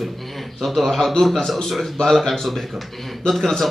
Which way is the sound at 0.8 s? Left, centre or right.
Centre.